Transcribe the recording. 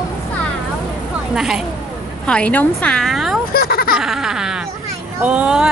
สาวหอย ไหน หอยนมสาว โอ้